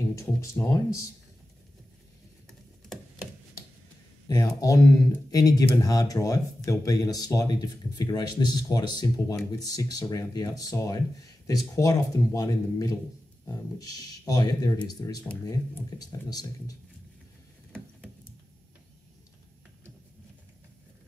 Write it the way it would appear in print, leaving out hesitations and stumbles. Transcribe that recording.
Torx 9s. Now, on any given hard drive, they'll be in a slightly different configuration. This is quite a simple one with 6 around the outside. There's quite often one in the middle, which, oh yeah, there it is. There is one there. I'll get to that in a second.